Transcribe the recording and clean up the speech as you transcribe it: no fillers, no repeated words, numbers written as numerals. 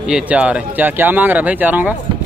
ये चार है। क्या मांग रहा है भाई चारों का?